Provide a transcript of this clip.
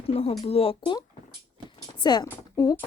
Блоку. Це УК.